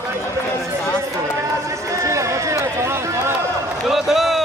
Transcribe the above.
去了，去了，走了，走了，走了，走了。